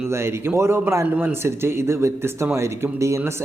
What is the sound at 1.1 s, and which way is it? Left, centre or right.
Speech, right.